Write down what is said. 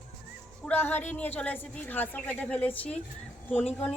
কুড়াহাড়ি নিয়ে চলে এসেছি, ঘাসও কেটে ফেলেছি, কনি কনি।